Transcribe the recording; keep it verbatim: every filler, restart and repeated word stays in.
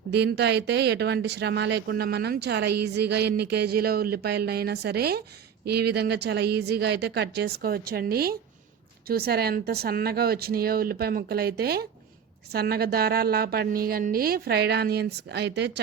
దీంతో అయితే ఎటువంటి శ్రమ లేకుండా మనం చాలా ఈజీగా ఎన్ని కేజీల ఉల్లిపాయలనైనా సరే ఈ విధంగా చాలా ఈజీగా అయితే కట్ చేసుకోవచ్చండి. చూసారా ఎంత సన్నగా వచ్చినాయో ఉల్లిపాయ ముక్కలు అయితే, సన్నగా దారాల్లా పడినాయండి. ఫ్రైడ్ ఆనియన్స్ అయితే.